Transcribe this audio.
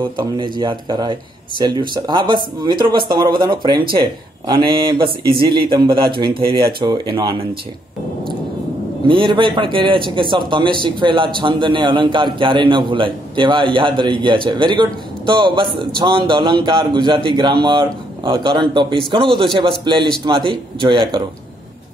તમને જ યાદ કરાય. Salute sir. હા, બસ મિત્રો, બસ તમારો બધાનો પ્રેમ છે અને બસ ઇઝીલી તમે બધા જોઈન થઈ રહ્યા છો એનો આનંદ છે. મિહિરભાઈ પણ કહી રહ્યા છે કે સર, તમે શીખવેલા છંદ અને અલંકાર ક્યારેય ન ભૂલાય તેવા યાદ રહી ગયા છે. Very good. તો બસ છંદ, અલંકાર, ગુજરાતી grammar, current topics ઘણું બધું છે, બસ પ્લે લિસ્ટમાંથી જોયા કરો.